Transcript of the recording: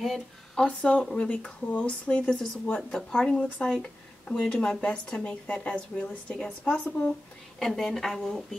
Also, really closely, this is what the parting looks like. I'm going to do my best to make that as realistic as possible, and then I will be